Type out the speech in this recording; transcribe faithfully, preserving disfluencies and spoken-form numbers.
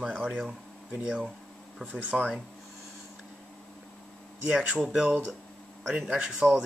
My audio, video, perfectly fine. The actual build, I didn't actually follow the